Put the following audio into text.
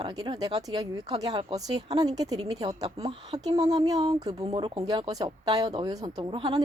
말하기를 내가 드려 유익하게 할 것이 하나님께 드림이 되었다고 하기만 하면 그 부모를 공경할 것이 없다여 너희 전통으로 하나님.